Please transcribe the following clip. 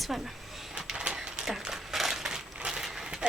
С вами. Так.